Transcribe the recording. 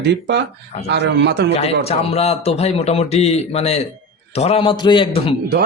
ডিপ্পা আর মাথার মধ্যে গায়ের চামড়া তো ভাই মোটামুটি মানে ধরা মাত্রই একদম।